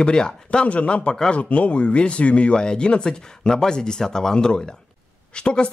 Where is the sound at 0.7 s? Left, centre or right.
Left.